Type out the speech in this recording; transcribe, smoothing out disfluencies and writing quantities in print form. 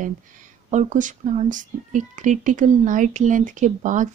और कुछ प्लांट्स एक critical night length के बाद।